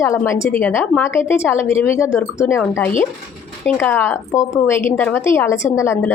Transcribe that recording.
చాలా మంచిది కదా. మాకైతే చాలా విరివిగా దొరుకుతూనే ఉంటాయి. ఇంకా పోపు వేగిన తర్వాత ఈ అలసందలు అందులో.